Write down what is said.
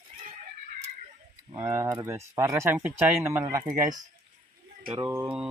Mga harvest. Para siyang pichay na malalaki guys. Pero.